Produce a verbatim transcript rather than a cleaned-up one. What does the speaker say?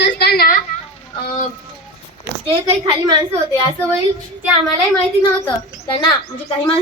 असताना अं, जे काही खाली माणसं होते, असं होईल ते आम्हालाही माहिती नव्हतं. त्यांना म्हणजे काही माणसं.